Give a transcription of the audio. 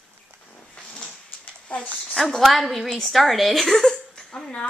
I'm glad we restarted. I'm not.